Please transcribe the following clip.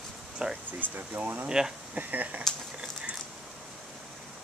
Sorry. See stuff going on? Yeah.